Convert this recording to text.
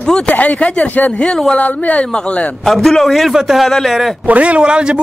Jabuutaxay ka jarsheen hiil walaal miyay maqleen? Abdulow hiil fatahaada leere. War hiil walaal.